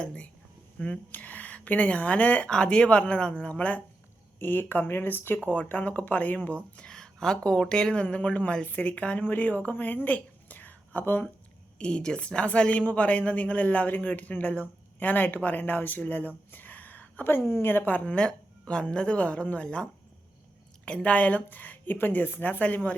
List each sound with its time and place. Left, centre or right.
0.0 s a woman's voice: centre
1.1 s a woman's voice: left
5.5 s a woman's voice: left
6.7 s a woman's voice: centre; by 11.3 s left
11.8 s a woman's voice: centre